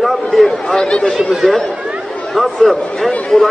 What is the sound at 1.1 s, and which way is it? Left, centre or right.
Speech, centre.